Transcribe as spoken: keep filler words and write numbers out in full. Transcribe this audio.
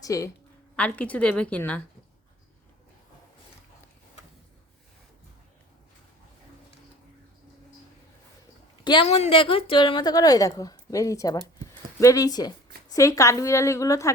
আর কিছু দেবে কি না। কেমন দেখো চোরের মতো করে, ওই দেখো বেরিয়েছে, আবার বেরিয়েছে। সেই কাঠবিড়ালিগুলো থাকে।